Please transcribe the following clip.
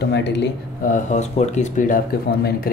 Automatically hotspot की speed आपके phone में इंक्रीज।